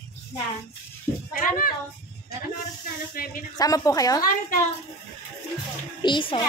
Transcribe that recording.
Yan. Tara na. Ano oras na? Alas 9 na. Sama po kayo? Ano to? Piso.